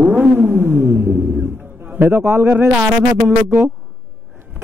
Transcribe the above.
मैं तो कॉल करने जा रहा था तुम लोग को।